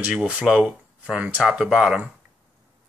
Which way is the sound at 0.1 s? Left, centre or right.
Centre.